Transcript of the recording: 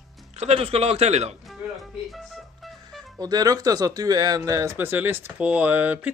Hva er det du skal lage til i dag? Skal lage pizza. Og det ryktes at du er en spesialist på.